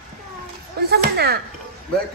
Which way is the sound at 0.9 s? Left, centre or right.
Right.